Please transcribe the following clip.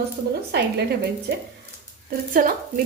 असतो म्हणून साईडला ठेवायचे. तर चला मी.